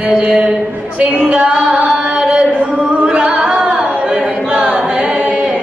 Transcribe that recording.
सिंगार अधूरा रहता है।